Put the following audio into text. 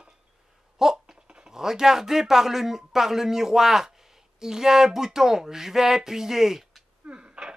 Oh, regardez par le miroir. Il y a un bouton, je vais appuyer.